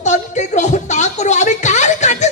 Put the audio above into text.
সন্তানকে গ্রহণ না করো, আমি কার কাছে?